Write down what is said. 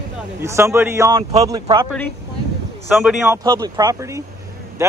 Somebody on public property? Somebody on public property?